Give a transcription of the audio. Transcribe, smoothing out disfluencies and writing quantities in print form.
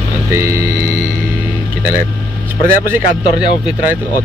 Nanti kita lihat seperti apa sih kantornya Om Fitra itu.